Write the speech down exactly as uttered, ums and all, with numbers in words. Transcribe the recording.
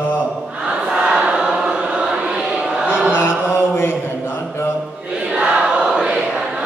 သီလာဩဝေဟနောတော။